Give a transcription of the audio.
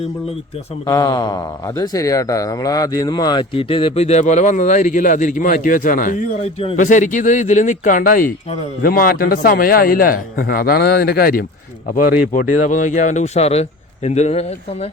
ചെയ്യുമ്പോഴുള്ള വ്യത്യാസം. ആ, അത് ശരിയാട്ടാ. നമ്മൾ അതിൽ നിന്ന് മാറ്റിയിട്ട് ഇതിപ്പോ ഇതേപോലെ വന്നതായിരിക്കില്ല, അതിലേക്ക് മാറ്റി വെച്ചാണ്. ഈ വെറൈറ്റിയാണ്. ഇപ്പൊ ശരിക്കും ഇത് ഇതില് നിക്കാണ്ടായി, ഇത് മാറ്റേണ്ട സമയമായില്ലേ, അതാണ് അതിന്റെ കാര്യം. അപ്പൊ റിപ്പോർട്ട് ചെയ്തപ്പോ നോക്കി അവന്റെ ഉഷാറ് എന്ത് തന്നെ.